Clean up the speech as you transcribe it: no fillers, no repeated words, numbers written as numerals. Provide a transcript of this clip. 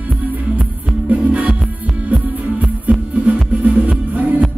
ใคร